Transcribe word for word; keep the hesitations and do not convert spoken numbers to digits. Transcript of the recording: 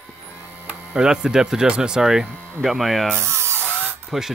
Or that's the depth adjustment, sorry. Got my uh, push